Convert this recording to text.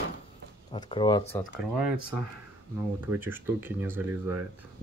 Открываться открывается, но вот в эти штуки не залезает.